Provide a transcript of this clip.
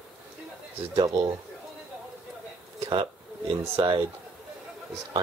This is double cup. Inside is